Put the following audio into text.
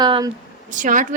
Short.